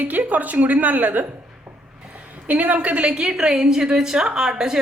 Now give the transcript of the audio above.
കുറച്ചും കൂടി നല്ലത്. ഇനി നമുക്കിതിലേക്ക് ഡ്രെയിൻ ചെയ്ത് വെച്ച അട.